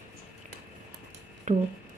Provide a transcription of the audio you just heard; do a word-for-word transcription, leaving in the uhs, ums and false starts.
two.